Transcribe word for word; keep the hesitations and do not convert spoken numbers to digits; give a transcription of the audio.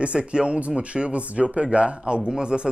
Esse aqui é um dos motivos de eu pegar algumas dessas.